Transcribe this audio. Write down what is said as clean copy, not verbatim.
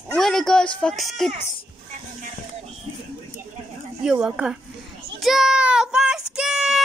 Way to go, Fox Kids. You're welcome. Ciao, Fox Kids!